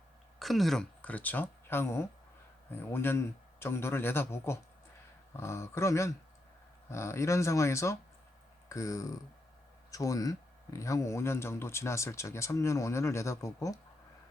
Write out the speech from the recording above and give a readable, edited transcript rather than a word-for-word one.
큰 흐름, 그렇죠. 향후 5년 정도를 내다보고 그러면 이런 상황에서 그 좋은 향후 5년 정도 지났을 적에 3년, 5년을 내다보고.